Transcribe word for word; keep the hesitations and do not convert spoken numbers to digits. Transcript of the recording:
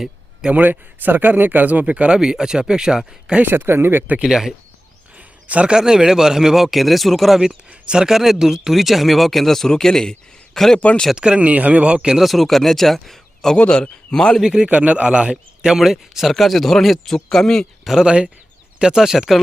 त्यामुळे सरकारने कर्जमाफी करावी अशी अपेक्षा काही शेतकऱ्यांनी व्यक्त केली आहे. सरकारने वेळेवर हमीभाव केंद्रे सुरू करावीत. सरकारने दु तुरीचे हमीभाव केंद्र सुरू केले खरे, पण शेतकऱ्यांनी हमीभाव केंद्र सुरू करण्याच्या अगोदर माल विक्री करण्यात आला आहे. त्यामुळे सरकारचे धोरण हे चुककामी ठरत आहे. त्याचा शेतकऱ्यांना.